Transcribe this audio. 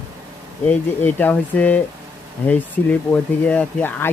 এই যে এটা হচ্ছে এই স্লিপ, ওই থেকে।